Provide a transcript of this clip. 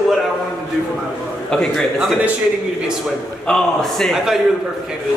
What I wanted to do for my vlog. Okay, great. Let's I'm initiating you to be a sway boy. Oh, sick. I thought you were the perfect candidate.